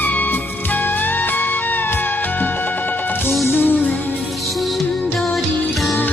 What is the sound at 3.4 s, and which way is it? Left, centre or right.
Music, left.